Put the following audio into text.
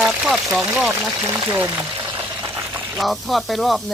ทอดสองรอบนะคุณผู้ชม เราทอดไปรอบ